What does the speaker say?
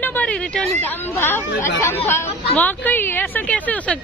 बारी रिटर्न। असंभव, असंभव। वाकई ऐसा कैसे हो सकता?